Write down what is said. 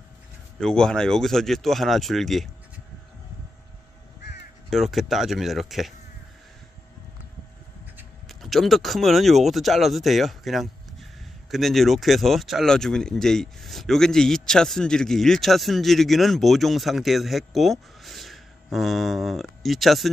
요거 하나, 여기서 이제 또 하나 줄기 이렇게 따줍니다. 이렇게 좀 더 크면은 요것도 잘라도 돼요. 그냥. 근데 이제 이렇게 해서 잘라주면 이제 요게 이제 2차 순지르기, 1차 순지르기는 모종 상태에서 했고, 2차